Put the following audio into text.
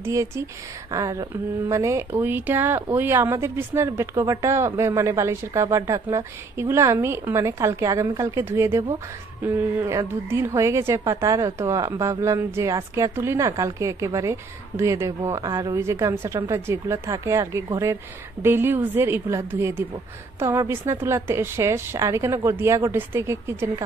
দিয়েছি। আর মানে ওইটা ওই আমাদের বিছনার বেড কভারটা, মানে বালিশের কাভার, ঢাকনা, এগুলো আমি মানে কালকে, আগামীকালকে ধুয়ে দেব। দুদিন হয়ে গেছে পাতার, তো ভাবলাম যে আজকে আর তুলি না, কালকে একেবারে ধুয়ে দেব। আর ওই যে গামছা টামছা যেগুলো থাকে আর কি ঘরের ডেইলি ইউজের, এগুলা ধুয়ে দিব। তো আমার বিছনা তোলাতে শেষ। আর এখানে দিয়া গোদরেজ থেকে কি যেন।